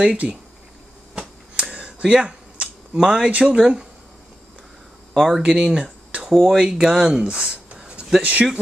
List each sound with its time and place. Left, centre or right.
0.0 s speech: right
1.5 s a sound: centre
3.3 s speech: right
3.5 s speech: centre
5.1 s speech: centre
5.4 s speech: centre
7.5 s a sound: right
8.2 s speech: right